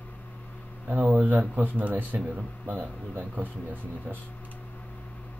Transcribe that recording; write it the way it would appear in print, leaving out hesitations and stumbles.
Ben o özel kostümlerden istemiyorum. Bana buradan kostüm gelsin yeter.